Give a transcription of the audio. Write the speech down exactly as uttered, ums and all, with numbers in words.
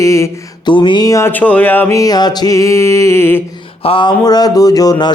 তুমি আছো আমি আছি, আমরা দুজনা।